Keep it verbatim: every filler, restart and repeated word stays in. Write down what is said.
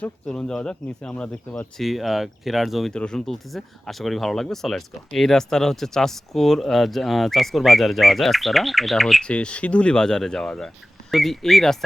চলুন যাওয়া যাক। নিচে আমরা দেখতে পাচ্ছি খেরার জমিতে রসুন তুলতেছে। আশা করি ভালো লাগবে। So let's go. এই রাস্তাটা হচ্ছে চাঁচকৈড় চাঁচকৈড় বাজারে যাওয়া যায় রাস্তাটা, এটা হচ্ছে সিধুলি বাজারে যাওয়া যায়। যদি এই রাস্তা।